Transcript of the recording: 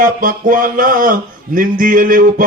पक्वाना, निंदियेले.